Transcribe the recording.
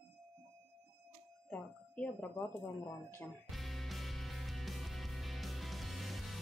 Так, и обрабатываем ранки.